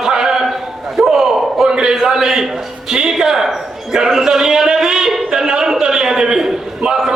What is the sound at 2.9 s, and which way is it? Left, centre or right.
Music, centre.